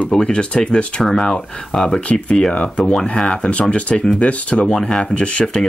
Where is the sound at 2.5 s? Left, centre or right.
Left.